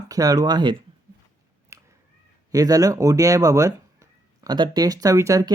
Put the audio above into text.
खेळाडू आहेत. हे झालं ODI बाबत. आता टेस्टचा विचार केला.